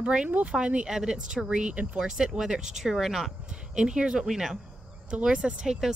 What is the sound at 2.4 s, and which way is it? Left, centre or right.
Speech, centre.